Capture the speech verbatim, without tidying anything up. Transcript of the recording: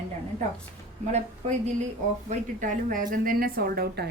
ആണ് കേട്ടോ. നമ്മളെപ്പോൾ ഇതിൽ ഓഫ് വൈറ്റ് ഇട്ടാലും വേഗം തന്നെ സോൾഡ് ഔട്ട് ആയി.